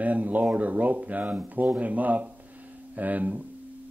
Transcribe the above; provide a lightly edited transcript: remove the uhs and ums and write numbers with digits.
Men lowered a rope down, pulled him up, and